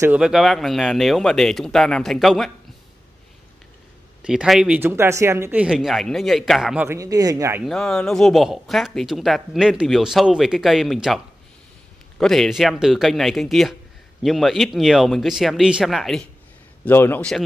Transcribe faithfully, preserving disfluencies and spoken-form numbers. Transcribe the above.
Sự với các bác rằng là nếu mà để chúng ta làm thành công ấy, thì thay vì chúng ta xem những cái hình ảnh nó nhạy cảm hoặc những cái hình ảnh nó nó vô bổ khác, thì chúng ta nên tìm hiểu sâu về cái cây mình trồng. Có thể xem từ kênh này kênh kia, nhưng mà ít nhiều mình cứ xem đi xem lại đi, rồi nó cũng sẽ.